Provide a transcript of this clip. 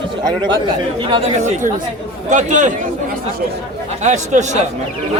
3000 গেছে। কত? 800।